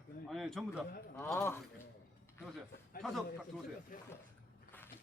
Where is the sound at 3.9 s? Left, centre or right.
Left.